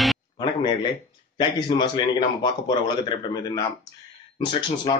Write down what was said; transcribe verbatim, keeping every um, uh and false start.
வணக்கம் நேர்களே, ஜாக்கி சினிமாஸ்ல இன்னைக்கு நம்ம பார்க்க போற உலக திரைப்படம் எதுன்னா இன்ஸ்ட்ரக்ஷன்ஸ் not.